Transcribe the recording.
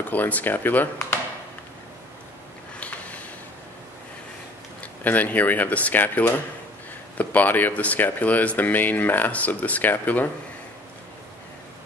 And scapula. And then here we have the scapula. The body of the scapula is the main mass of the scapula.